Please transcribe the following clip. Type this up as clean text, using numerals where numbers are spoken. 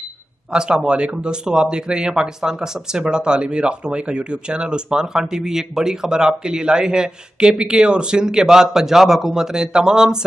अस्सलाम वालेकुम दोस्तों, आप देख रहे हैं पाकिस्तान का सबसे बड़ा तालीमी रहनुमाई का YouTube channel Usman Khan TV. एक बड़ी खबर आपके लिए लाए हैं। KPK और सिंध के बाद पंजाब हुकूमत ने तमाम।